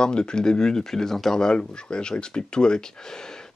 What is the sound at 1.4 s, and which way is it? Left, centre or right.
Speech, left.